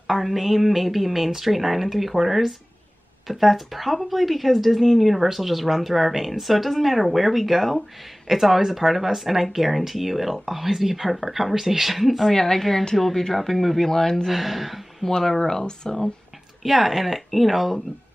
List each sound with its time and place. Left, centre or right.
0.0 s speech: centre
12.3 s speech: centre
14.3 s speech: centre
15.0 s speech: centre
16.6 s speech: centre